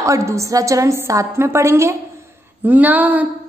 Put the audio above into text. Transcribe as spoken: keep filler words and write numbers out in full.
और दूसरा चरण साथ में पढ़ेंगे। न।